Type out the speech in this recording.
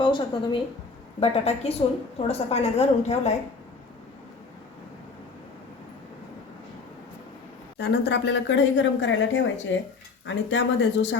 पाहू शकता तुम्ही, बटाटा किसून थोडासा पाण्यात घालून ठेवला आहे. त्यानंतर आपल्याला कढई गरम करायला ठेवायची आहे आणि त्यामध्ये जो